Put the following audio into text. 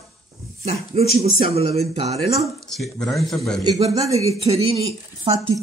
Dai, non ci possiamo lamentare, no? Sì, veramente belli. E guardate che carini fatti.